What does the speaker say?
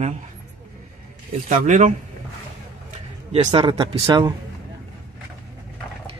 El tablero ya está retapizado.